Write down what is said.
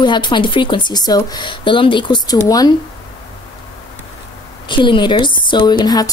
We have to find the frequency. So the lambda equals to 1 kilometers. So we're gonna have to